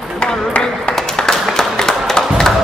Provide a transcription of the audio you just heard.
Come on, Ruben.